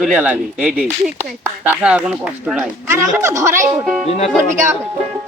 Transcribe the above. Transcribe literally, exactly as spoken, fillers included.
তুলিয়া লাগে এইটাই, ঠিক কইছে। তাছাড়া আর কোনো কষ্ট নাই। আর আমরা তো ধরাই পড়ি, ধরবি কেমন?